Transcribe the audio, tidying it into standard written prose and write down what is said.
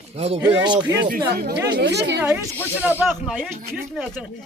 Hiç küsme, hiç küsme, hiç kusura bakma, hiç küsmesin.